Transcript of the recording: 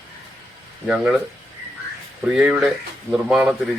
ഞങ്ങൾ പ്രിയയുടെ നിർമ്മാണത്തിന്.